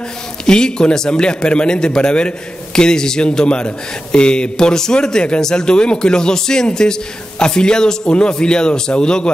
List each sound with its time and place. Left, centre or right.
0.5 s a man's voice: centre